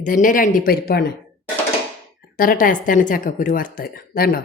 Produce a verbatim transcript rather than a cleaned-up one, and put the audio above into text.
ഇതന്നെ ഒരു അണ്ടിപ്പരിപ്പാണ്. അത്ര ടേസ്റ്റാണ് ചക്കക്കുരു വറുത്തത്. ഇതാണ്ടോ.